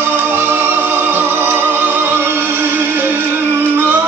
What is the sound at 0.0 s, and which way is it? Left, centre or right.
Music, right.